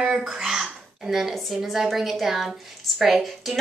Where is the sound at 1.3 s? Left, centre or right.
Centre.